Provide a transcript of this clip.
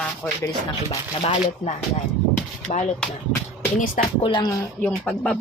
Orders ng iba. Nabalot na. Yan. Balot na. Ini-stop ko lang yung pagbabalik.